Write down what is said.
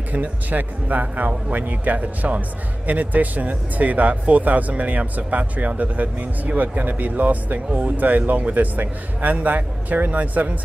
Can check that out when you get a chance. In addition to that, 4,000 milliamps of battery under the hood means you are going to be lasting all day long with this thing. And that Kirin 970